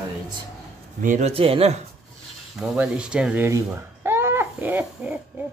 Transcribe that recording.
मेरो चाहिँ हैन mobile stand ready भयो।